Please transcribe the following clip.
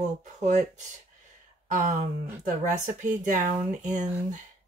We'll put the recipe down in